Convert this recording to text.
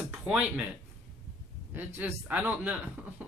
Disappointment. It just, I don't know.